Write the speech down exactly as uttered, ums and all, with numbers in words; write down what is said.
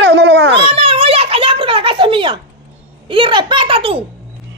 O no lo va a dar? No me voy a callar porque la casa es mía. Y respeta tú.